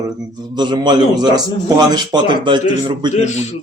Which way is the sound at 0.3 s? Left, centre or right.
Centre.